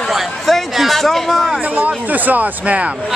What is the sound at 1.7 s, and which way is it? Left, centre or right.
Speech, right.